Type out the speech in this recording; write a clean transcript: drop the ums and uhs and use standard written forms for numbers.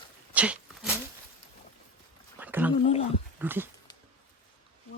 ใช่ มันกำลัง อยู่นู่นเหรอ ดูดิ